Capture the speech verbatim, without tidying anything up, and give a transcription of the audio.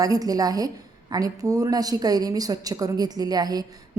घेतलेला आहे आणि पूर्ण अशी कैरी मी स्वच्छ करून घेतलेली आहे.